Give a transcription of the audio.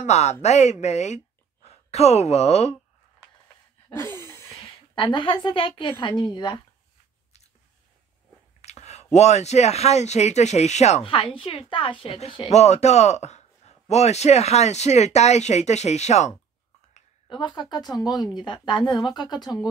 妈妹妹口我。 나는 한세대학교에 다닙니다. 我是汉学的学生。韩式大学的学生。我是汉师大学的学生。 음악학과 전공입니다. 나는 음악학과 전공.